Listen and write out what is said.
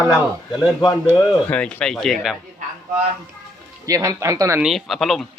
ลังเจริญพรเด้อ ไฟเค้กดำ อธิษฐานก่อน เก็บหันตอนนั้นนี้พัดลม